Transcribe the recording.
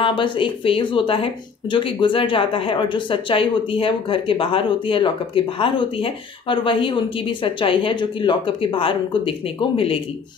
बस एक फेज़ होता है जो कि गुजर जाता है और जो सच्चाई होती है वो घर के बाहर होती है, लॉकअप के बाहर होती है, और वही उनकी भी सच्चाई है जो कि लॉकअप के बाहर उनको देखने को मिलेगी।